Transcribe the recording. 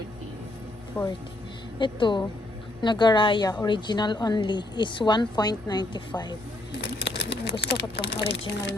40. Ito, Nagaraya, original only, is 1.95. Gusto ko tong original.